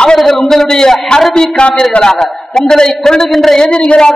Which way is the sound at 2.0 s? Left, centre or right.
Left.